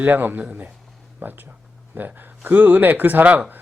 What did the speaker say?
한량없는 은혜. 맞죠? 네. 그 은혜, 그 사랑.